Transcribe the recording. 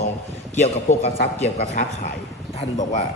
เกี่ยวกับโภคทรัพย์เกี่ยวกับค้าขาย ท่านบอกว่า